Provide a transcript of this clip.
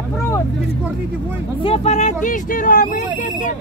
Prost! Separatiștii români.